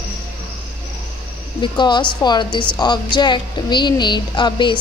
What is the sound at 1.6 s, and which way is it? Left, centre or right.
A woman's voice, centre.